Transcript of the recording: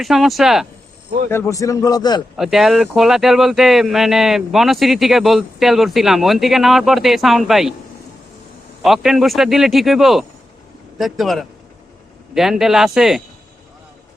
সমস্যা। তেল ভরছিলেন, গোলা তেল? ও তেল খোলা তেল বলতে মানে বনশ্রী থেকে তেল ভরছিলাম, ওখান থেকে নেওয়ার পর থেকে সাউন্ড পাই। অকটেন বুস্টার দিলে ঠিক হইব? দেখতে পারেন। দেন তেল আছে।